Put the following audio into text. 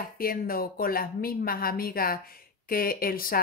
Haciendo con las mismas amigas que el